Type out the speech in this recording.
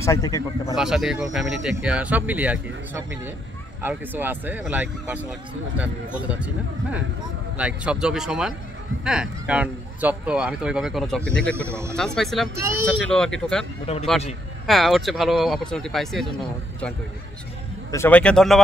বাসায় থেকে করতে পারে। বাসা থেকে কোনো family take care সব মিলিয়ে আর কি, সব মিলিয়ে আরও কিছু আছে লাইক পার্সোনাল কিছু, এটা আমি বলতে চাচ্ছি না। হ্যাঁ, লাইক সব জবই সমান। হ্যাঁ, কারণ জব তো আমি তো ওইভাবে কোনো জবকে নেগলেক্ট করতে পারবো না। চান্স পাইছিলাম, ইচ্ছা ছিল আর কি ঢোকার, মোটামুটি খুশি। হ্যাঁ, ওর চেয়ে ভালো অপরচুনিটি পাইছি, এই জন্য জয়েন করে নিয়েছি। তো সবাইকে ধন্যবাদ।